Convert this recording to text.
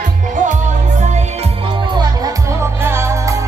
พรใสทั่วทั้งโลกา